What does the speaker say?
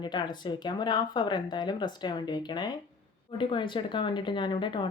വേണ്ടിയിട്ട് അടച്ച് വെക്കാം. ഒരു ഹാഫ് അവർ എന്തായാലും റെസ്റ്റ് ചെയ്യാൻ വേണ്ടി വെക്കണേ. പൊടി കുഴച്ചെടുക്കാൻ വേണ്ടിയിട്ട് ഞാനിവിടെ